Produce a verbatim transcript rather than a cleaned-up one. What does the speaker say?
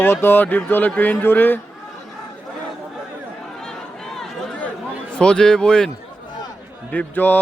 সম্ভবত ডিপজল একটু ইনজুরি। সজীব উইন, ডিপজল।